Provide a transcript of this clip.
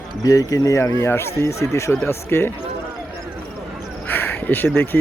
বিআইকে নিয়ে আমি আসছি স্মৃতিসৌধে। আজকে এসে দেখি।